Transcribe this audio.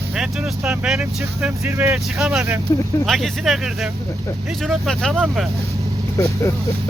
Metin Ustam, benim çıktığım zirveye çıkamadım. Akisi de kırdım. Hiç unutma, tamam mı?